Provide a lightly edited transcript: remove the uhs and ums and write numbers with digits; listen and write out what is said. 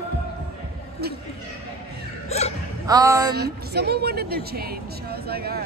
Someone wanted their change. I was like, all right.